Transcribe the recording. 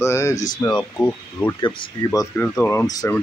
है, जिसमें आपको लोड कैपेसिटी की बात करें तो अराउंड।